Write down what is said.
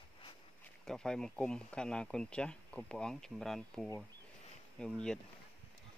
ក៏ថ្វាយបង្គំករុណាគុណចាស់ គ្រប់ព្រះអង្គ ចម្រើនពរញោមញាតិ។